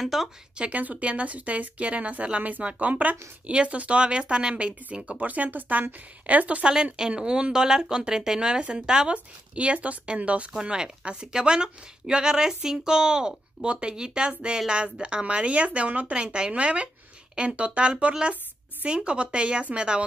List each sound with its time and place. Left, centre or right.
0.0 s speech: centre
0.6 s a woman's voice: right
5.2 s speech: right
6.6 s a woman's voice: right
9.1 s speech: right
10.5 s a woman's voice: centre